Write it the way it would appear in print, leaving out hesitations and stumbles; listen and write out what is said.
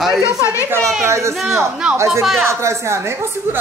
Aí você fica lá atrás assim, ó. Não, aí você fica lá atrás assim, ah, nem vou segurar.